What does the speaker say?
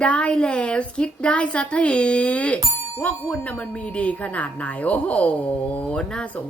ได้แล้วคิดได้สักที ว่าคุณนะมันมีดีขนาดไหน โอ้โห น่าสง